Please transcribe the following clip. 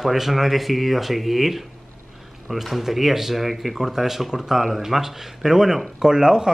Por eso no he decidido seguir, porque es tontería, si se ve que corta eso, corta a lo demás. Pero bueno, con la hoja.